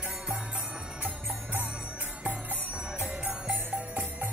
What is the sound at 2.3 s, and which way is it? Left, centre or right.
Music, right.